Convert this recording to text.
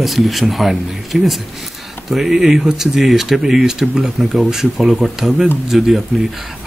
Selection হয় নাই, ঠিক আছে। তো এই হচ্ছে যে স্টেপ, এই স্টেপগুলো আপনাকে অবশ্যই ফলো করতে হবে যদি আপনি।